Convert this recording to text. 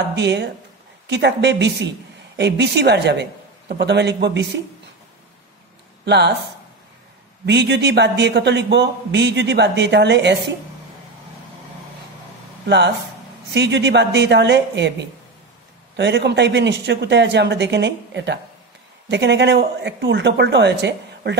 দিয়ে কি থাকবে? বিসি, এই বিসি বার যাবে। তো প্রথমে লিখবো BC plus B যদি বাদ দিয়ে কত লিখবো? বি যদি বাদ দিই তাহলে AC plus C যদি বাদ দিই তাহলে এ বি। তো এরকম টাইপের নিশ্চয় কোথায় আছে আমরা দেখে নেই। এটা দেখেন, এখানে একটু উল্টো পাল্টো হয়েছে। উল্টা।